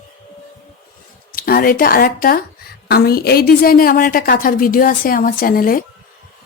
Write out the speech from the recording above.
আর এটা আর একটা, আমি এই ডিজাইনের আমার একটা কাঁথার ভিডিও আছে আমার চ্যানেলে।